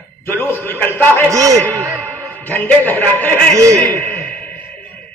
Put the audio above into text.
जुलूस निकलता है जी। झंडे लहराते हैं जी।